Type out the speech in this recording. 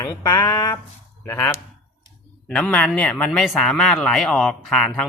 งปั๊บนะครับ น้ำมันเนี่ยมันไม่สามารถไหลออกผ่านทาง